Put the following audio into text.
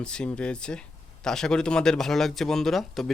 সিম রয়েছে। তা আশা করি তোমাদের ভালো লাগছে বন্ধুরা। তো।